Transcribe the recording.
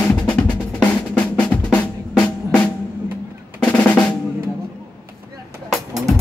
(no speech)